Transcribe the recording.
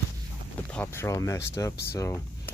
The pops are all messed up, so.